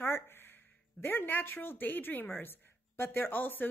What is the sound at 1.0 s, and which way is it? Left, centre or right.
A woman's voice, left.